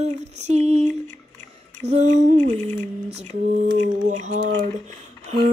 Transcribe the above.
Tea. The winds blow hard. Her.